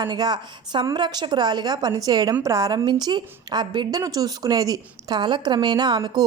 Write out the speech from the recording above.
సంరక్షకురాలిగా పనిచేయడం ప్రారంభించి ఆ బిడ్డను చూసుకునేది. కాలక్రమేణా ఆమెకు.